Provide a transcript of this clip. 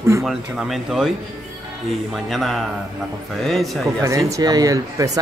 Fuimos al entrenamiento hoy y mañana la conferencia. Conferencia y el pesaje.